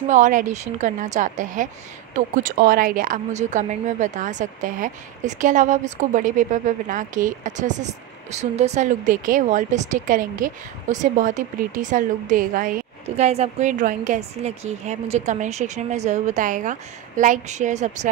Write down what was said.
में और एडिशन करना चाहते हैं तो कुछ और आइडिया आप मुझे कमेंट में बता सकते हैं। इसके अलावा आप इसको बड़े पेपर पर बना के अच्छा से सुंदर सा लुक दे के वॉल पे स्टिक करेंगे, उससे बहुत ही प्रीटी सा लुक देगा ये। तो गाइज़ आपको ये ड्राइंग कैसी लगी है मुझे कमेंट सेक्शन में ज़रूर बताएगा। Like, share, subscribe.